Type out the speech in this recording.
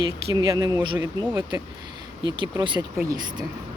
Яким я не можу відмовити, які просять поїсти.